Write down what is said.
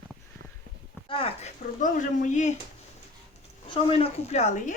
Так, продовжимо мої. Що ми накупляли? Є?